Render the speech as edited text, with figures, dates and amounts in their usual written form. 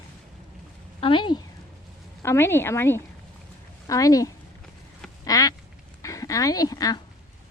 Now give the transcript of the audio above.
เอาไหมนี่ เอาไหมนี่ เอาไหมนี่ เอาไหมนี่ อะ เอาไหมนี่ เอา